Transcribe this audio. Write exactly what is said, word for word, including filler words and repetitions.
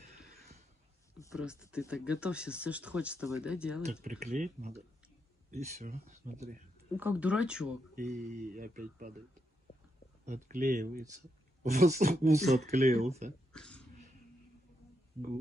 Просто ты так готов сейчас все, что хочешь с тобой, да, делать? Так приклеить надо. И все, смотри. Ну, как дурачок. И опять падает. Отклеивается. Ус, ус отклеился.